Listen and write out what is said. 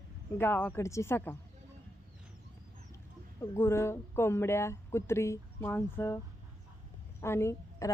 गावाकडची सकाळ. गुरं, कोंबड्या, कुत्री, माणसं आणि.